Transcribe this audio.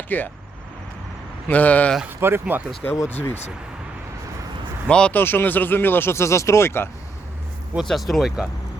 Таке. Парикмахерська, от звідси. Мало того, що не зрозуміло, що це за стройка. Оця стройка.